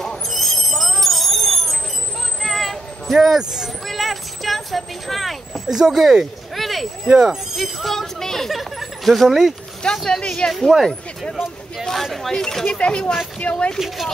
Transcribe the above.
Yes. We left Johnson behind. It's okay. Really? Yeah. He phoned me. Johnson Lee? Johnson Lee, yes. Why? He said he was still waiting for.